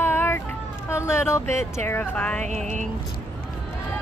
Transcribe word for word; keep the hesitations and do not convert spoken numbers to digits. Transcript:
A little bit terrifying.